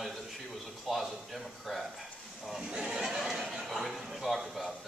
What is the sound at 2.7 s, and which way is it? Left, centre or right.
Speech, centre.